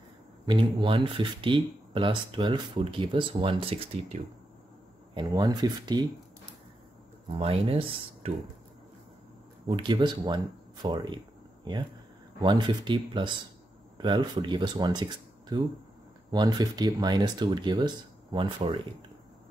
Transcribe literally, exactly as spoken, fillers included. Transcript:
Meaning one fifty plus twelve would give us one sixty-two, and one fifty minus two would give us one forty-eight. Yeah, one fifty plus twelve would give us one sixty-two, one fifty minus two would give us one forty-eight.